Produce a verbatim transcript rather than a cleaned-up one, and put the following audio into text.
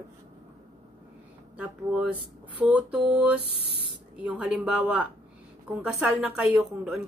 Tapos, photos, yung halimbawa, kung kasal na kayo, kung doon.